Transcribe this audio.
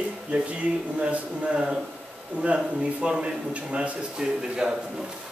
Y aquí una uniforme mucho más delgada, ¿no?